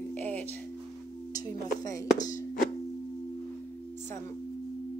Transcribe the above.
Add to my feet some.